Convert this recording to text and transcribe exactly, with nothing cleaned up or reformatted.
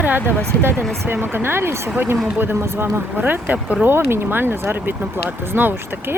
Рада вас вітати на своєму каналі. Сьогодні ми будемо з вами говорити про мінімальну заробітну плату. Знову ж таки,